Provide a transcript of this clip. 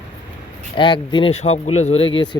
একদিনে সবগুলো ঝরে গিয়েছিল।